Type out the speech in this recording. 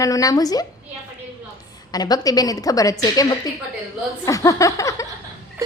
ચેનલનું નામ શું છે? અને ભક્તિબેનની તો ખબર જ છે, કેમ ભક્તિ? પટેલ બ્લોગ્સ.